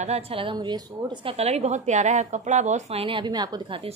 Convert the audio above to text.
ज़्यादा अच्छा लगा मुझे सूट। इसका कलर भी बहुत प्यारा है, कपड़ा बहुत फाइन है। अभी मैं आपको दिखाती हूँ।